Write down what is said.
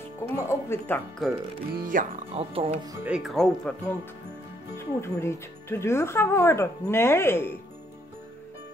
Komen ook weer takken. Ja, althans, ik hoop het, want ze moeten me niet te duur gaan worden. Nee.